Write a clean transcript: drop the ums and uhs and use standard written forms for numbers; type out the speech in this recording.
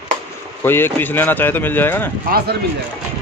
कोई एक पीस लेना चाहे तो मिल जाएगा ना? हाँ सर मिल जाएगा।